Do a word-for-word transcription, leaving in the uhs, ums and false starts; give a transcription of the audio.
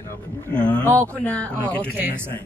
Ah. Oh, kuna, oh, Kuna kitu okay. tunasign.